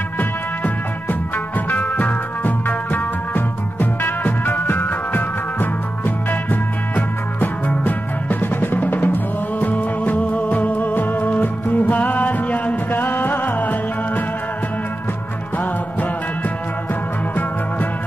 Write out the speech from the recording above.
Oh Tuhan yang kaya, apakah